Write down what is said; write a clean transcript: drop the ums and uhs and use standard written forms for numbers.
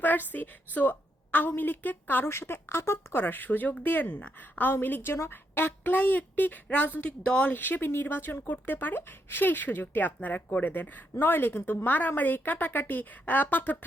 পারছি। সো আওয়ামী লীগকে কারোর সাথে আতাত করার সুযোগ দেন না। আওয়ামী লীগ যেন একলাই একটি রাজনৈতিক দল হিসেবে নির্বাচন করতে পারে সেই সুযোগটি আপনারা করে দেন, নইলে কিন্তু মারামারি, কাটাকাটি, পাথর।